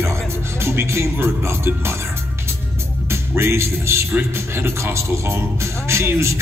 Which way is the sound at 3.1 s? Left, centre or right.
Right.